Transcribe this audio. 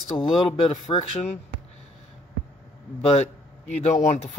Just a little bit of friction, but you don't want the